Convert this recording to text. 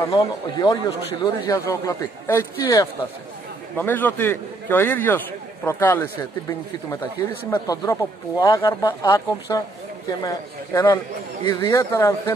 Ο Γεώργιος Ξυλούρης για ζωοκλοπή. Εκεί έφτασε. Νομίζω ότι και ο ίδιος προκάλεσε την ποινική του μεταχείριση με τον τρόπο που άγαρμα, άκομψα και με έναν ιδιαίτερα, αν